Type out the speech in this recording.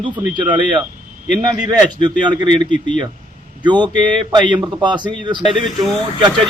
فرنیچر والے آ، ایہناں دی رہائش دے اتے آن کے ریڈ کیتی آ، جو کہ بھائی امرت پال سنگھ جی دے ایہدے وچوں چاچا۔